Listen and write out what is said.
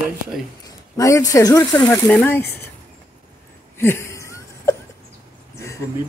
É isso aí. Marido, você jura que você não vai comer mais? Eu comi.